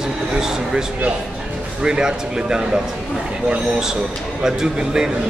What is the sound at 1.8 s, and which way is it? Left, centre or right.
Speech, centre.